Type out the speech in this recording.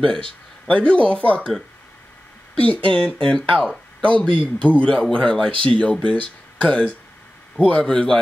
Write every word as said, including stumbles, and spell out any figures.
Bitch. Like, if you gonna fuck her, be in and out. Don't be booed up with her like she your bitch. Cause whoever is like,